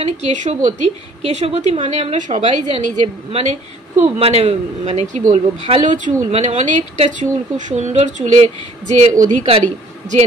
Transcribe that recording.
কেশবতী, কেশবতী মানে আমরা সবাই জানি যে মানে খুব মানে মানে কি বলবো, ভালো চুল, মানে অনেকটা চুল, খুব সুন্দর চুলের যে অধিকারী, যে।